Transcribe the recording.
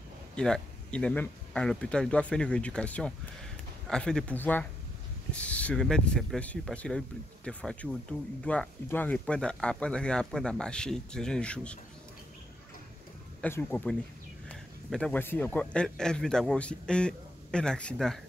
Il est même à l'hôpital, il doit faire une rééducation afin de pouvoir se remettre de ses blessures parce qu'il a eu des fractures au dos. Il doit réapprendre à marcher, ce genre de choses. Est-ce que vous comprenez? Maintenant, voici encore, elle vient d'avoir aussi un accident.